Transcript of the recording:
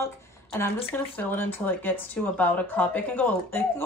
And I'm just gonna fill it until it gets to about a cup. It can go